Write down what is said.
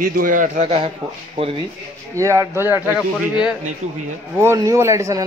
ये 2018 का है 4V। ये 2018 का 4V है। नहीं, 2V है। वो न्यू वाला एडिशन है।